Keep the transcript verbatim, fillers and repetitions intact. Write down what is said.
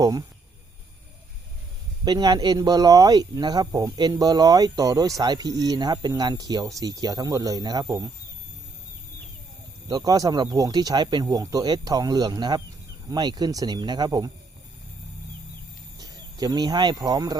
ผม เป็นงาน เอ็น เบอร์ร้อยนะครับผม เอ็น เบอร์ร้อยต่อด้วยสาย พี อี นะครับ เป็นงานเขียวสีเขียวทั้งหมดเลยนะครับผม แล้วก็สำหรับห่วงที่ใช้เป็นห่วงตัว S ทองเหลืองนะครับ ไม่ขึ้นสนิมนะครับผม จะมีให้พร้อม